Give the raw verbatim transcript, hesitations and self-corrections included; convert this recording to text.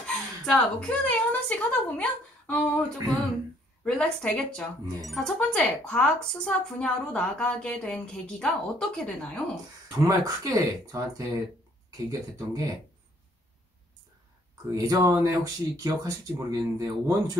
자, 뭐 큐 앤 에이 하나씩 하다 보면 어, 조금 relax 되겠죠. 네. 자, 첫 번째, 과학 수사 분야로 나가게 된 계기가 어떻게 되나요? 정말 크게 저한테 계기가 됐던 게 그 예전에 혹시 기억하실지 모르겠는데 오원춘.